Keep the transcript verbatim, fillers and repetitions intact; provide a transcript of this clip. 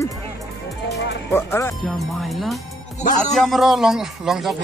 ଆଜି ଆମର long long jump.